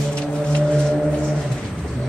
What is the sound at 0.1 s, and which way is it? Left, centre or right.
Music, centre.